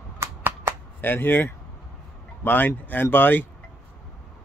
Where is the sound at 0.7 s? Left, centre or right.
Right.